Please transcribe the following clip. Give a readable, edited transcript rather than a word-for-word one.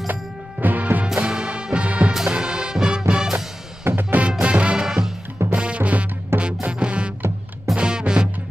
(no speech)